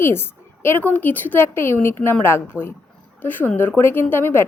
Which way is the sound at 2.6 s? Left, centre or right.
Right.